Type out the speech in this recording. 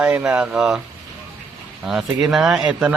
Ay, nako. Ah, sige na nga, ito na.